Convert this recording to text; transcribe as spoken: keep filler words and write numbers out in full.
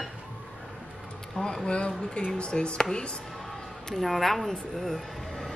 Oh, well, we could use the squeeze. No, that one's ugh.